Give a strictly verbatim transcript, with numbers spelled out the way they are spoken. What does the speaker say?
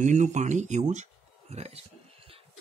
જમીનનું પાણી એવું જ રહે છે.